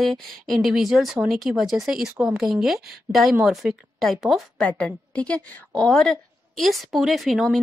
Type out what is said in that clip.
Individuals होने की वजह से इसको हम कहेंगे dimorphic type of pattern, ठीक है। और इस पूरे